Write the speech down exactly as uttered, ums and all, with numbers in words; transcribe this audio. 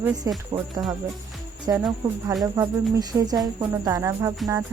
Set করতে হবে, যেন খুব ভালোভাবে মিশে যায়, কোনো দানা ভাব না থাকে।